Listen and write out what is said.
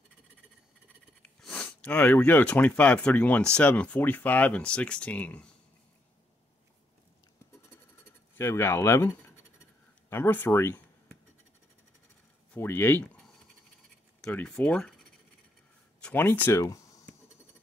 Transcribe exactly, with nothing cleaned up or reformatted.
All right, here we go. twenty-five, thirty-one, seven, forty-five, and sixteen. Okay, we got eleven, number three, forty-eight, thirty-four, twenty-two,